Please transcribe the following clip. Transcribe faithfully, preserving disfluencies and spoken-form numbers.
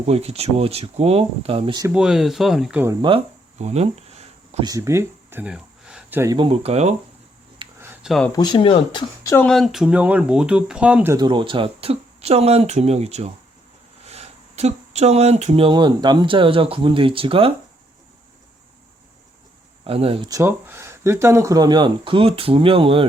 이거 이렇게 지워지고 그 다음에 십오에서 하니까 얼마? 이거는 구십이 되네요. 자, 이 번 볼까요? 자, 보시면 특정한 두 명을 모두 포함되도록, 자, 특정한 두 명이죠. 특정한 두 명은 남자, 여자 구분되어 있지가 않아요. 그쵸? 일단은 그러면 그 두 명을